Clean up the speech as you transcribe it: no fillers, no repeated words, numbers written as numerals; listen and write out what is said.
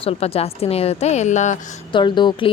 ಸ್ವಲ್ಪ ಜಾಸ್ತಿನೇ ಇರುತ್ತೆ. ಎಲ್ಲ ತೊಳೆದು ಕ್ಲೀನ್.